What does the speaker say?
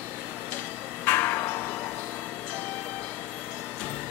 (no speech)